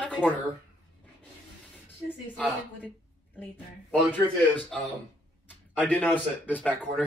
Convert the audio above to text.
Corner. Just easy. We put it later. Well, the truth is, I did notice that this back corner.